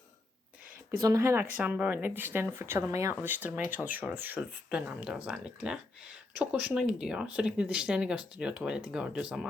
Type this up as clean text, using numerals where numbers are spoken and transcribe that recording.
Biz onu her akşam böyle dişlerini fırçalamaya alıştırmaya çalışıyoruz şu dönemde özellikle. Çok hoşuna gidiyor. Sürekli dişlerini gösteriyor tuvaleti gördüğü zaman.